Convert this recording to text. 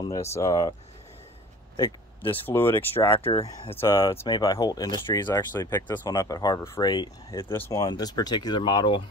On this this fluid extractor. It's made by Holt Industries. I actually picked this one up at Harbor Freight. This particular model